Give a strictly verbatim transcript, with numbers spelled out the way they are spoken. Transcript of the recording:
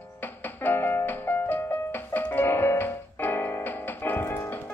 (no speech)